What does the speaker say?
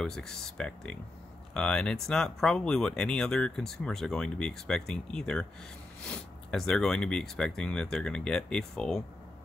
Was expecting. And it's not probably what any other consumers are going to be expecting either, as they're going to be expecting that they're going to get a full